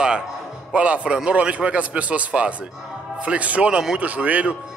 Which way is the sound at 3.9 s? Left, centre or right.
Right.